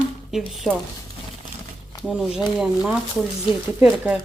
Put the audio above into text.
І всьо. Він уже є на фользі. Тепер.